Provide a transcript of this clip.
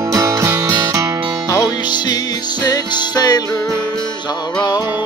All you seasick sailors are all.